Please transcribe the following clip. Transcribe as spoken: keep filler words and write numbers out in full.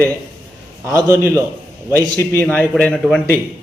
ఆదోనిలో వైసీపీ నాయకుడైనటువంటి.